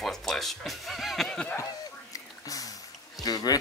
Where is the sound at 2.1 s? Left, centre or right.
Left.